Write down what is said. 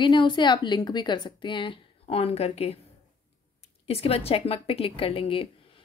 है उसे आप लिंक भी कर सकते हैं ऑन करके। इसके बाद चेक मार्क पे क्लिक कर लेंगे।